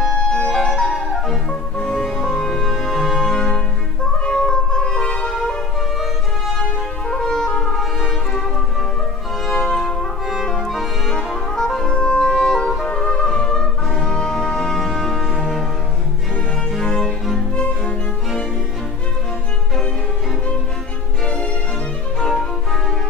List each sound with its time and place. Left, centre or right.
0.2 s music: centre
1.9 s music: centre
6.6 s music: centre
7.7 s music: centre
9.6 s music: centre
10.7 s music: centre
11.8 s music: centre
15.2 s music: centre
16.8 s music: centre
22.3 s music: centre